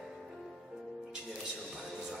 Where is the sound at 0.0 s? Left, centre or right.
Centre.